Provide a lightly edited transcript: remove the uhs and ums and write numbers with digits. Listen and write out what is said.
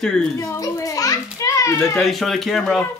No way. Let Daddy show the camera.